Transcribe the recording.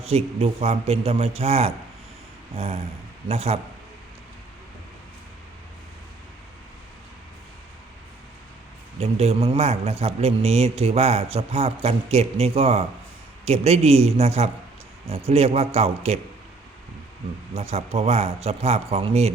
สิกดูความเป็นธรรมชาติ นะครับ เดิมๆมากๆนะครับ เล่มนี้ถือว่าสภาพการเก็บนี่ก็เก็บได้ดีนะครับเขาเรียกว่าเก่าเก็บ นะครับ เพราะว่าสภาพของมีด